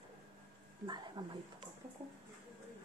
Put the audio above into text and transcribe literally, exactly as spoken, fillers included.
Vale, vamos a ir poco a poco.